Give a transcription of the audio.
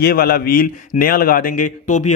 ये वाला व्हील नया लगा देंगे तो भी।